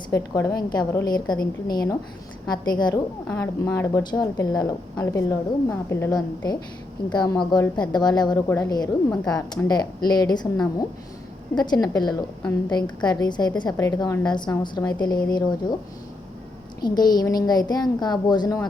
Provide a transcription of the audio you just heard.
పెట్టుకోవడమే. ఇంకెవరూ లేరు కదా ఇంట్లో. నేను, అత్తయ్య గారు, మా ఆడపడుచు, వాళ్ళ పిల్లలు, వాళ్ళ పిల్లోడు, మా పిల్లలు అంతే. ఇంకా మగవాళ్ళు పెద్దవాళ్ళు ఎవరు కూడా లేరు. ఇంకా అంటే లేడీస్ ఉన్నాము, ఇంకా చిన్నపిల్లలు అంతే. ఇంకా కర్రీస్ అయితే సపరేట్గా వండాల్సిన అవసరం అయితే లేదు ఈరోజు. ఇంకా ఈవినింగ్ అయితే ఇంకా భోజనం.